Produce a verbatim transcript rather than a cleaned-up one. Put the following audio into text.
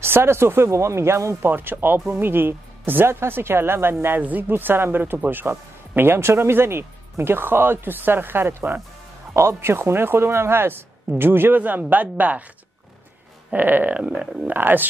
سر سفره بابا می‌گم اون پارچه آب رو می‌دی؟ زد پس کلم و نزدیک بود سرم بره تو بشقاب. می‌گم چرا می‌زنی؟ می‌گه خاک تو سر خرت کنن، آب که خونه خودمونم هست، جوجه بزن بدبخت. از.